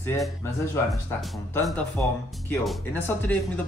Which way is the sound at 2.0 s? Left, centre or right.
Centre.